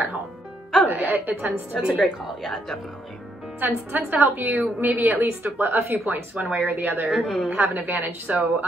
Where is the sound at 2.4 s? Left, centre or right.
Centre.